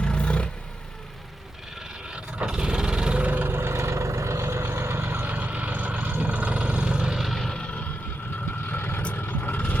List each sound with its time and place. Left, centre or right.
0.0 s vehicle: centre
2.4 s vehicle: centre
7.2 s vehicle: centre
7.6 s vehicle: centre
8.7 s vehicle: left
9.0 s vehicle: left